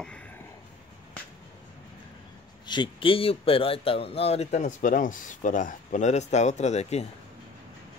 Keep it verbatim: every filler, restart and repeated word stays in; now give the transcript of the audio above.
Chiquillo, pero ahí está. No, ahorita nos esperamos para poner esta otra de aquí.